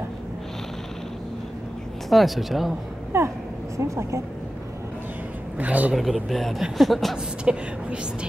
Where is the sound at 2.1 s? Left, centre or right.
Centre.